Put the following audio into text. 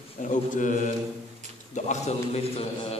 En ook de achterlichten.